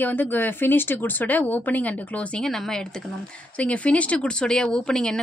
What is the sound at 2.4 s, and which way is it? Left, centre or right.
Speech, centre.